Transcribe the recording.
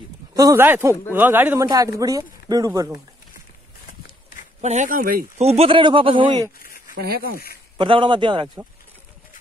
तो तू जाए, तू गाड़ी तो मन आके पड़ी है, बेड ऊपर। पण है कां भाई? तू ऊभो तो रे वापस होई है। पण है कां? परतावड़ा मत ध्यान राखजो।